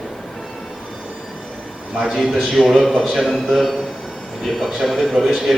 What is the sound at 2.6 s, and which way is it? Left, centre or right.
Speech, right.